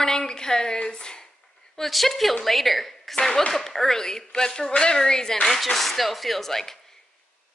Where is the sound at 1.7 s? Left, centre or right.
Centre.